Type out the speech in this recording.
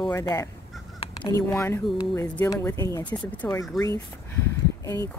That anyone who is dealing with any anticipatory grief, any